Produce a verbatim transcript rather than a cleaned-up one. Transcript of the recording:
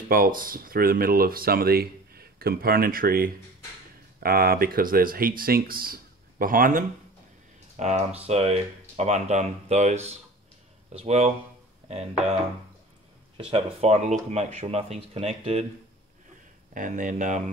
Bolts through the middle of some of the componentry uh, because there's heat sinks behind them. Um, so I've undone those as well, and um, just have a final look and make sure nothing's connected, and then um,